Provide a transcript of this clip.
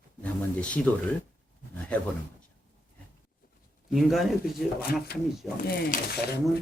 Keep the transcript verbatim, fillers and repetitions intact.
한번 이제 시도를 해보는 거죠. 인간의 그저 완악함이죠. 예. 사람은.